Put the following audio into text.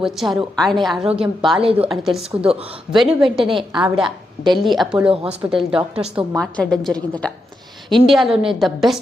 వచ్చారు, ఆయన ఆరోగ్యం బాలేదు అని తెలుసుకుందో వెంటనే ఆవిడ ఢిల్లీ అపోలో హాస్పిటల్ డాక్టర్స్తో మాట్లాడడం జరిగిందట. ఇండియాలోనే the best.